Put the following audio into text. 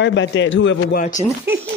Sorry about that, whoever watching.